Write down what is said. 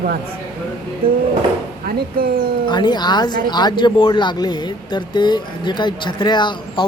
तर अनेक आणि आज जे बोर्ड लागले तर ते जे काही छत्र्या.